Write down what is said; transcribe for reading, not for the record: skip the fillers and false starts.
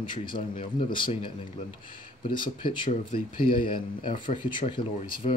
Countries only. I've never seen it in England, but it's a picture of the PAN Alfrecha Tricolores.